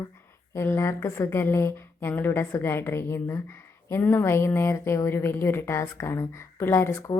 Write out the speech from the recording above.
എല്ലാവർക്കും സുഖമല്ലേ? ഞങ്ങളിവിടെ സുഖമായിട്ടിരിക്കുന്നു. എന്നും വൈകുന്നേരത്തെ ഒരു വലിയൊരു ടാസ്ക്കാണ് പിള്ളേർ സ്കൂൾ.